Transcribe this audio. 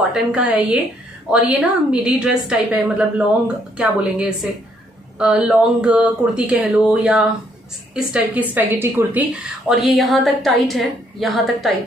Cotton का है ये, और ये ना मिडी ड्रेस टाइप है, मतलब लॉन्ग, क्या बोलेंगे इसे, लॉन्ग कुर्ती कह लो या इस टाइप की स्पैगेटी कुर्ती। और ये यहाँ तक टाइट है, यहाँ तक टाइट।